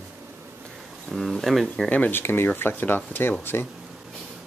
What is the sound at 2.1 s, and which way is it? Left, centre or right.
Speech, left.